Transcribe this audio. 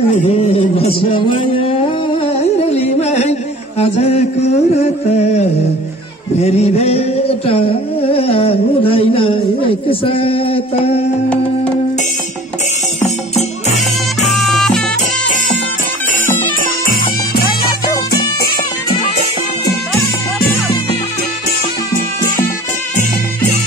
बस्यो माया रेलीमै आजको रात फेरि भेट हुँदैन एकसाथ।